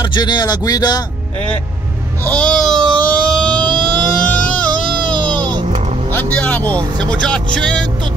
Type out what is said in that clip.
Argenè alla guida. Oh! Andiamo, siamo già a 100.